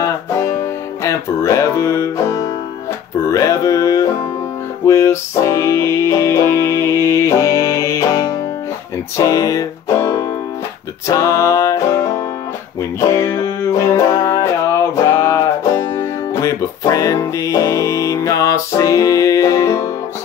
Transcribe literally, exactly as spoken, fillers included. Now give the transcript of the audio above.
And forever, forever we'll see until the time when you and I are right, we're befriending ourselves.